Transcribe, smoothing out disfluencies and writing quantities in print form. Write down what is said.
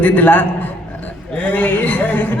ಇದ್ದಿದ್ದಿಲ್ಲ.